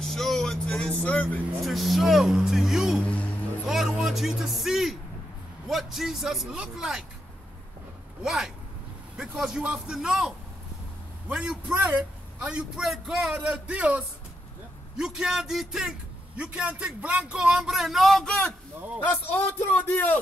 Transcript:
Show unto his servants. To show to you. God wants you to see what Jesus looked like. Why? Because you have to know. When you pray, and you pray God or Dios, you can't think blanco hombre, no good. No. That's otro Dios.